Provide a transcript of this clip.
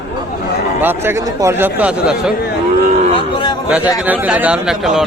বাচ্চা কিন্তু পর্যাপ্ত আছে দর্শক, বেচা কিনার কিন্তু দারুণ একটা লট।